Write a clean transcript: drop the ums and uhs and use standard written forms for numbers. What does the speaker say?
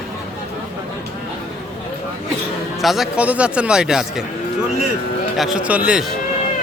চাচা কত যাচ্ছেন ভাই এটা আজকে? 40। 140।